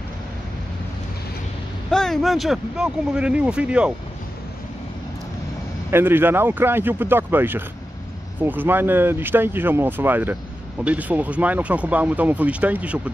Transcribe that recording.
Hey mensen, welkom bij weer een nieuwe video. En er is daar nou een kraantje op het dak bezig. Volgens mij die steentjes allemaal aan het verwijderen. Want dit is volgens mij nog zo'n gebouw met allemaal van die steentjes op het